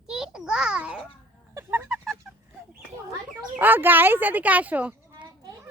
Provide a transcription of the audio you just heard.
ও guys, এদিকে আসো।